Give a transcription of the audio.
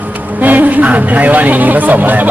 อ่านให้ว่าในนี้ผสมอะไร